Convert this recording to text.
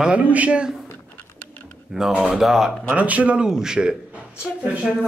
Ma la luce? No, dai, ma non c'è la luce. C'è.